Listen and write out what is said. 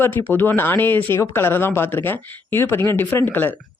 பொதுவாக நானே சிகப்பு கலரை தான் பார்த்துருக்கேன். இது பார்த்திங்கன்னா டிஃப்ரெண்ட் கலர்.